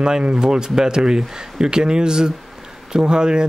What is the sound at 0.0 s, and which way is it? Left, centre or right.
Speech, centre.